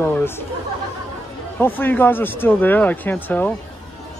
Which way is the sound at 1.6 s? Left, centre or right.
Centre.